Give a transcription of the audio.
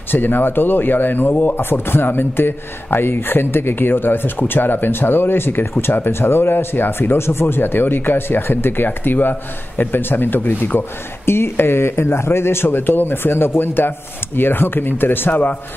Se llenaba todo y ahora de nuevo, afortunadamente, hay gente que quiere otra vez escuchar a pensadores y quiere escuchar a pensadoras y a filósofos y a teóricas y a gente que activa el pensamiento crítico. Y en las redes, sobre todo, me fui dando cuenta, y era lo que me interesaba,